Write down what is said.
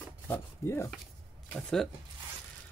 But yeah, that's it.